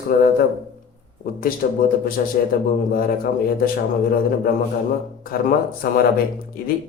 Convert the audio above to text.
తర్వాత ఉత్తిష్ట భూత పిశాచేత భూమి భారకం ఏతశామ విరోధన బ్రహ్మకర్మ కర్మ సమరభే. ఇది.